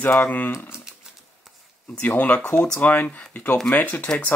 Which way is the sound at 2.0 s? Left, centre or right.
Left.